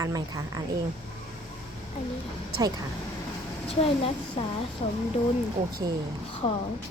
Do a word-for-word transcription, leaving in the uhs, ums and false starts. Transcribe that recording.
อ่านใหม่ค่ะ อ่านเอง อันนี้ ใช่ค่ะ ช่วยรักษาสมดุล โอเค ของ